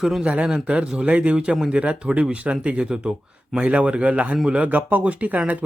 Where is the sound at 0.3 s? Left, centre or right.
Centre.